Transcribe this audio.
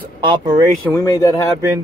Operation. We made that happen.